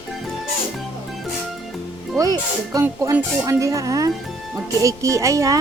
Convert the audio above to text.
Uy, huwag kang kuan-kuan diha ha. Magkiay-kiay ha.